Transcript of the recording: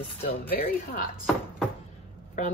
It's still very hot from